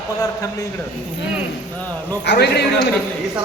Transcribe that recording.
पगार ठरले इकडं. अरे इकडे व्हिडिओ मध्ये.